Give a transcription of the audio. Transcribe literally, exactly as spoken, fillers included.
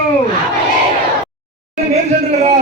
Main సెంటర్లుగా.